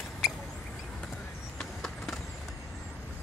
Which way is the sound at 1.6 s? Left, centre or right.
Centre.